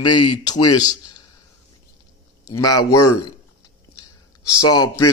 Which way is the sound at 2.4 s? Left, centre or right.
Centre.